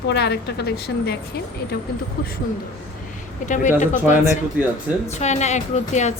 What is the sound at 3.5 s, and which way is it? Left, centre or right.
Speech, left.